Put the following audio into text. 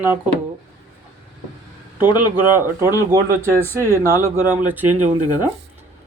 నాకు total gold వచ్చేసి 4 గ్రాముల చేంజ్ ఉంది కదా.